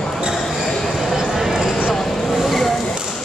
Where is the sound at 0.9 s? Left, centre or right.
Centre.